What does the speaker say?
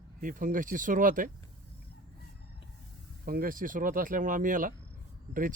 ही फंगसची सुरुवात आहे. फंगसची सुरुवात असल्यामुळे आम्ही याला ड्रेचिंग.